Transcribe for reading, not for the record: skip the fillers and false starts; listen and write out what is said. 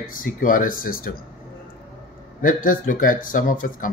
CQRS system. Let us look at some of its components.